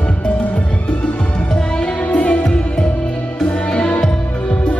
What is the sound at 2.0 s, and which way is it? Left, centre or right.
Music, left.